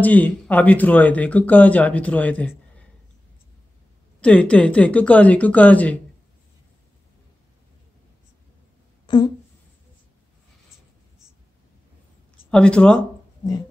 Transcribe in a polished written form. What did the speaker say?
압이 들어와야 돼. 끝까지 압이 들어와야 돼. 때, 끝까지, 끝까지. 응? 압이 들어와? 네.